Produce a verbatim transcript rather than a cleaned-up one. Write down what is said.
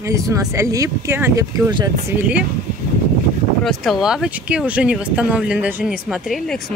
Здесь у нас липки, липки уже отцвели. Просто лавочки уже не восстановлены, даже не смотрели их.